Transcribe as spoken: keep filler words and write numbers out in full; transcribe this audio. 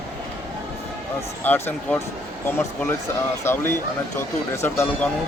Arts and commerce commerce college અ, સાવલી અને ચોથું ડેસર તાલુકાનું.